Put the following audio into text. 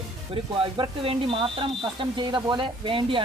ഒരു ഇവർക്ക് വേണ്ടി മാത്രം കസ്റ്റം ചെയ്ത പോലെ വേണ്ടിയാണ്.